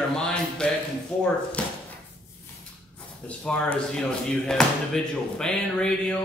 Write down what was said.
Our minds back and forth as far as, you know, do you have individual band radios?